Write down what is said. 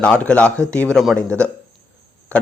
நாட்களாக தீவிரமடைந்தது.